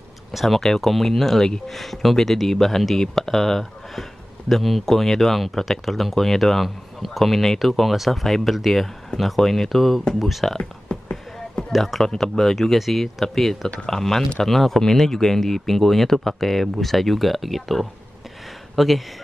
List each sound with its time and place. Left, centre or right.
0.3 s speech: centre
10.9 s a sound: left
12.2 s speech: centre
12.7 s speech: centre
13.0 s speech: centre